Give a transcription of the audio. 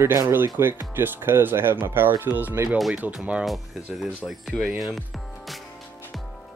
Down really quick just because I have my power tools. Maybe I'll wait till tomorrow because it is like 2 a.m.